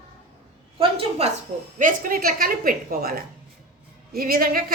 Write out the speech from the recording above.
కొంచెం పసుపు వేసుకుని ఇట్లా కలిపి పెట్టుకోవాలి. ఈ విధంగా.